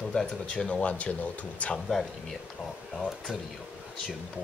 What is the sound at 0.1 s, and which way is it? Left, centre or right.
Speech, left.